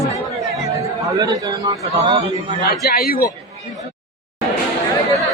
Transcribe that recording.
ಹಾವೇರಿ ಜಯಮ್ಮ. ರಾಜ್ಯ ಐಹೋ.